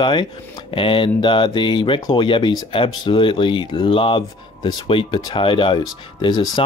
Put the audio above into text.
And the red claw yabbies absolutely love the sweet potatoes. There's a